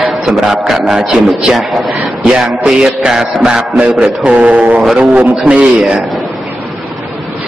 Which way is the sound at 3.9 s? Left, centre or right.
Right.